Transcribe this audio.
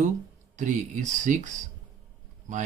3 is 6.